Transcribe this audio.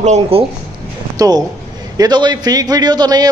लोगों को। तो ये तो कोई फेक वीडियो तो नहीं है।